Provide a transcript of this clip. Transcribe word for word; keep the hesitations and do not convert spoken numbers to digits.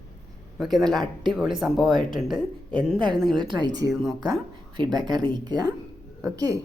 Okay, നല്ല അടിപൊളി സംഭവമായിട്ടുണ്ട്. എന്തായാലും നിങ്ങൾ ട്രൈ ചെയ്ത് നോക്കാം, ഫീഡ്ബാക്ക് അറിയിക്കുക. ഓക്കെ.